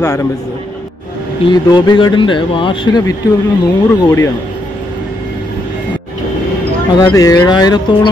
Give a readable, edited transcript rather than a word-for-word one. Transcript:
ആരംഭിച്ചത്. ഈ ധോബിഘട്ടിന്റെ വാർഷിക വിറ്റുവരവ് 100 കോടിയാണ്. അതായത് 7000-ത്തോളം.